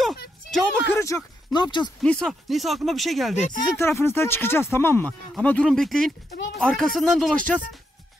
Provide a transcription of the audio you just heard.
Camı kıracak. Ne yapacağız? Nisa, Nisa aklıma bir şey geldi. Sizin tarafınızdan çıkacağız, tamam mı? Ama durun bekleyin. Arkasından dolaşacağız.